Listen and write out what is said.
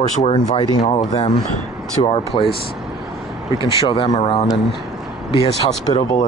Course, we're inviting all of them to our place. We can show them around and be as hospitable.